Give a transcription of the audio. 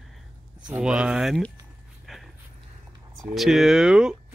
One, two.